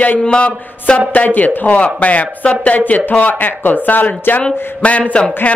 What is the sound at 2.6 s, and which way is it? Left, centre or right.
Speech, left.